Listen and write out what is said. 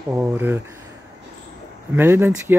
और मैंने लंच किया।